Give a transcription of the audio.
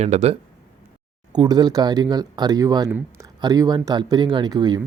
കൂടുതൽ കാര്യങ്ങൾ അറിയുവാനും അറിയുവാൻ താല്പര്യം കാണിക്കുകയും.